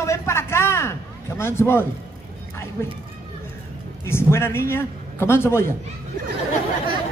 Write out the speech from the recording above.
Ven para acá. Come on, boy. Ay, güey. ¿Y si fuera niña? Come on, cebolla.